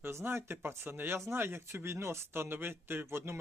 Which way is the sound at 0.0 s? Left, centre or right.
Right.